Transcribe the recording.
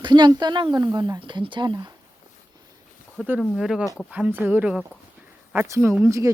그냥 떠난 거는 괜찮아. 고드름 열어갖고 밤새 얼어갖고 아침에 움직여.